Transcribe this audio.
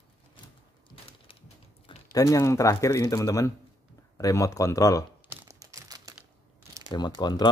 Dan yang terakhir ini teman-teman, remote control.